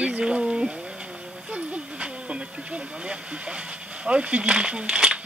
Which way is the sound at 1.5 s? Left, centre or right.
Right.